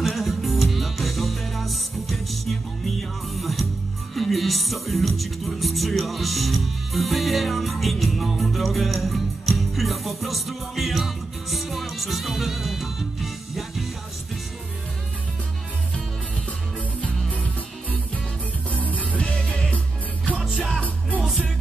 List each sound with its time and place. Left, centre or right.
0.0 s music: centre
17.3 s music: left
20.3 s music: centre